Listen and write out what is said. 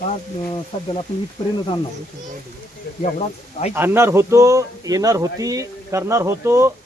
सध्याला आपण इथपर्यंतच आणणार एवढाच. आणणार होतो, येणार होती, करणार होतो.